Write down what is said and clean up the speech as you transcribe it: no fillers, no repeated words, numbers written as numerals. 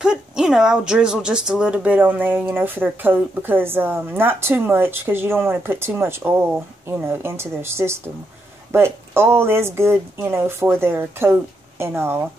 Put, you know, I'll drizzle just a little bit on there, you know, for their coat, because not too much, because you don't want to put too much oil, you know, into their system. But oil is good, you know, for their coat and all.